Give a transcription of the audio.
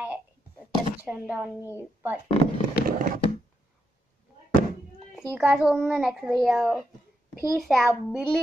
It just turned on you, but see you guys all in the next video. Peace out.